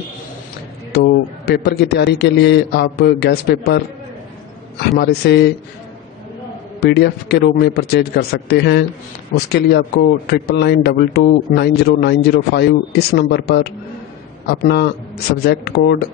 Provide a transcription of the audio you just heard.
तो पेपर की तैयारी के लिए आप गैस पेपर हमारे से PDF के रूप में परचेज कर सकते हैं। उसके लिए आपको 9992290905 इस नंबर पर अपना सब्जेक्ट कोड।